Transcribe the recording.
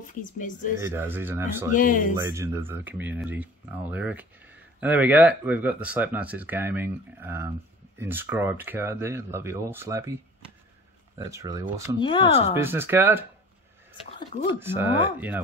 His message. He does. He's an absolute legend of the community, old Eric. And there we go. We've got the Slapnuts is Gaming inscribed card there. Love you all, Slappy. That's really awesome. Yeah. That's his business card. It's quite good. So, you know.